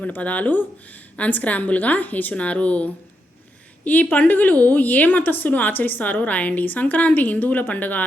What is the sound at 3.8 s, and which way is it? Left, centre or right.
A woman's voice, left.